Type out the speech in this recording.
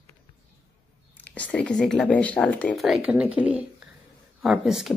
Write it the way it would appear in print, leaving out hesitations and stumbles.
इस तरीके से अगला बैच डालते हैं फ्राई करने के लिए और फिर इसके।